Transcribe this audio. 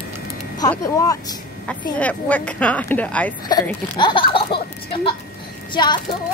Pocket Watch. I said, what kind of ice cream? Oh, chocolate.